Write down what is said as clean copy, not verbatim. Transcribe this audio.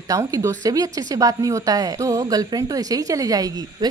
हूँ कि दोस्त से भी अच्छे से बात नहीं होता है तो गर्लफ्रेंड तो ऐसे ही चले जाएगी।